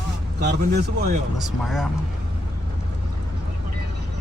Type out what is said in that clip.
Carpenters പോയോ? Plus മഴയാണ്.